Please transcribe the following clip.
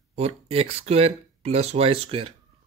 और x square plus y square.